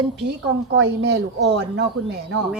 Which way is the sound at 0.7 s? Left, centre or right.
Right.